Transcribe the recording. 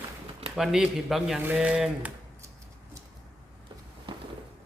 วันนี้ผิดหวังอย่างแรง